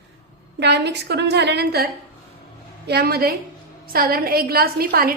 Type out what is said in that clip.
डाळ मिक्स करून झाल्यानंतर यामध्ये साधारण 1 ग्लास मी पाणी.